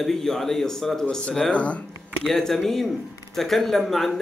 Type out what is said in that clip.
النبي عليه الصلاة والسلام: يا تميم، تكلم مع.